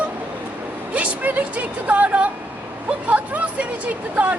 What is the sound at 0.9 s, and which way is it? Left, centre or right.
A woman's voice, right.